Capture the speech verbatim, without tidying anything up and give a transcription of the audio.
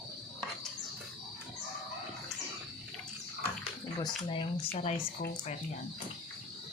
Ubos na yung sa rice cooker yan.